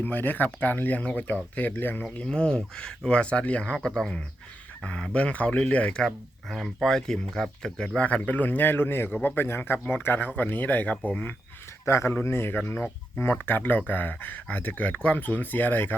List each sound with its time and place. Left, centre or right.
0.0 s speech: left
2.0 s speech: centre
6.1 s speech: centre
11.9 s a man's voice: left